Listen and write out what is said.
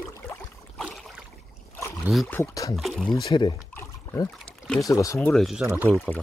물폭탄, 물세례. 응? 배스가 선물을 해주잖아, 더울까봐.